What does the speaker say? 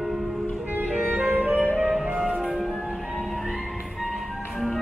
(no speech)